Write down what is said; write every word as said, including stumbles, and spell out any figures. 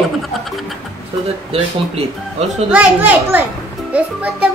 So that they're complete. Also the two Wait, wait, more. wait. Just put the